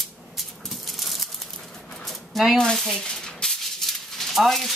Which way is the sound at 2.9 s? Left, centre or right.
Centre.